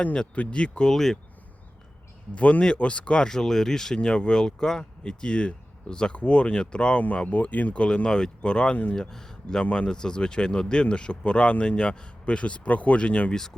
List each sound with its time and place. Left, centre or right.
0.5 s speech: left
0.9 s speech: centre
2.3 s speech: left
3.2 s speech: centre
4.0 s speech: left
4.8 s speech: left
7.3 s speech: left
7.7 s speech: left
8.0 s speech: left
8.7 s speech: left
9.0 s speech: centre; by 13.0 s left
13.0 s speech: left